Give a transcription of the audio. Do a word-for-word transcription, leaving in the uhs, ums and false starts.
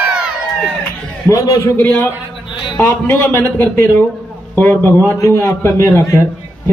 बहुत बहुत शुक्रिया। आप न्यू मेहनत करते रहो और भगवान न्यू आपका मेहर रखे।